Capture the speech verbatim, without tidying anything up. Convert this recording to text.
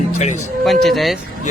चाळीस. पंचेचाळीस.